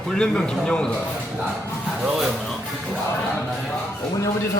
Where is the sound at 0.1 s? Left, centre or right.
Centre.